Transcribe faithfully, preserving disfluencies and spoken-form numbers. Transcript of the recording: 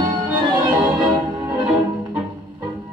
(no speech)